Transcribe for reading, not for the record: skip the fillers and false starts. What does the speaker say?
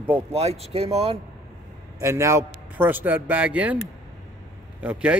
Both lights came on, and now press that back in. Okay.